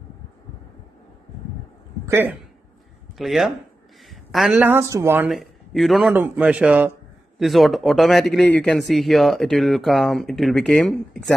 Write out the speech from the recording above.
Okay, clear? And last one, you don't want to measure this, automatically you can see here it will come, it will become